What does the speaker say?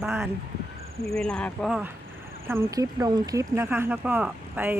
บ้าน มีเวลาก็ ทำคลิปลงคลิปนะคะ แล้วก็ไป